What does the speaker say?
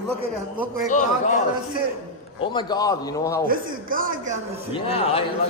Look at that. Look where God got us sitting. Oh my God, you know how... This is God got us sitting. Yeah, I